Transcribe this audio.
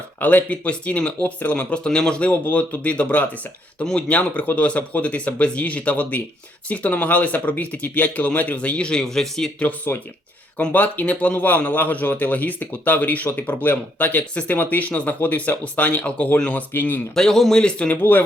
Але під постійними обстрілами просто неможливо було туди добратися, тому днями приходилося обходитися без їжі та води. Всі, хто намагалися пробігти ті 5 кілометрів за їжею, вже всі трьохсоті. Комбат і не планував налагоджувати логістику та вирішувати проблему, так як систематично знаходився у стані алкогольного сп'яніння. За його милістю не було.